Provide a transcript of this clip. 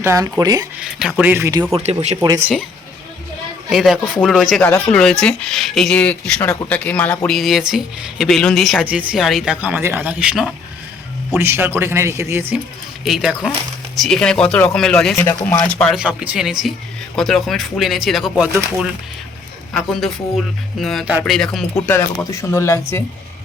টান করে ঠাকুরের ভিডিও করতে বসে পড়েছি। এই দেখো ফুল রয়েছে, গাঁদা ফুল রয়েছে। এই যে কৃষ্ণ ঠাকুরটাকে মালা পরিয়ে দিয়েছি, এই বেলুন দিয়ে সাজিয়েছি। আর এই দেখো আমাদের রাধা কৃষ্ণ পরিষ্কার করে এখানে রেখে দিয়েছি। এই দেখো এখানে কত রকমের লজেন্স, দেখো মাছ পাড় সব কিছু এনেছি, কত রকমের ফুল এনেছি। দেখো পদ্ম ফুল, আকন্দ ফুল, তারপরে এই দেখো মুকুটটা দেখো কত সুন্দর লাগছে।